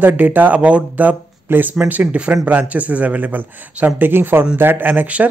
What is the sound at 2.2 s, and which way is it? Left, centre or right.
Speech, right.